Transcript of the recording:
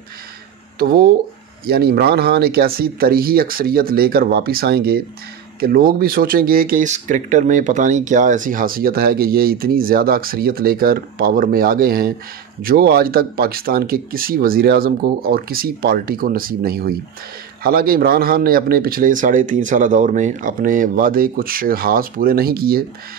तो वो यानी इमरान खान एक ऐसी तारीख़ी अक्सरियत लेकर वापस आएंगे कि लोग भी सोचेंगे कि इस क्रिकेटर में पता नहीं क्या ऐसी खासियत है कि ये इतनी ज़्यादा अक्सरियत लेकर पावर में आ गए हैं, जो आज तक पाकिस्तान के किसी वज़ीर आज़म को और किसी पार्टी को नसीब नहीं हुई। हालांकि इमरान खान ने अपने पिछले 3.5 साल दौर में अपने वादे कुछ ख़ास पूरे नहीं किए।